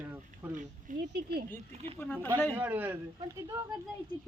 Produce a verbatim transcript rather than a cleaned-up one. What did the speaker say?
Four wheeler. येते की. येते की, पण आता लय गाडी. पण ती दोघंच जायची.